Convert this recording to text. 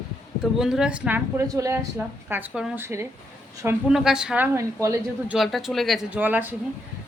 তো বন্ধুরা, স্নান করে চলে আসলাম, কাজকর্ম সেরে। সম্পূর্ণ কাজ সারা হয়নি, কলে যেহেতু জলটা চলে গেছে, জল আসেনি।